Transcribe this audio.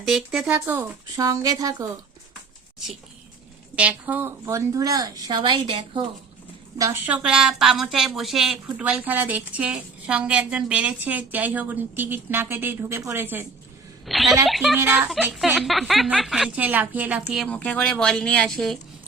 দেখতে থাকো, সঙ্গে থাকো। দেখো বন্ধুরা, সবাই দেখো, দর্শকরা পামোচায় বসে ফুটবল খেলা দেখছে। সঙ্গে একজন বেড়েছে, যাই হোক উনি টিকিট না কেটেই ঢুকে পড়েছেন। খেলার টিমেরা দেখছেন কি সুন্দর খেলছে, লাফিয়ে লাফিয়ে মুখে করে বল নিয়ে আসে।